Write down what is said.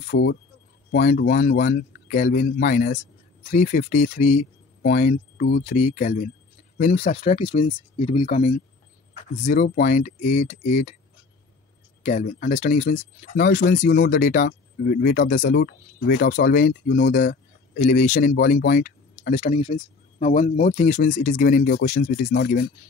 4.11 Kelvin minus 353.23 Kelvin. When you subtract, students, it will coming 0.88 Kelvin. Understanding, students? Now students, you know the data, weight of the solute, weight of solvent, you know the elevation in boiling point. Understanding, students? Now one more thing, students, it is given in your questions which is not given.